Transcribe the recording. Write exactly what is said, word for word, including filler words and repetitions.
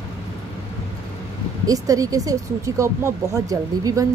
इस तरीके से सूजी का उपमा बहुत जल्दी भी बन।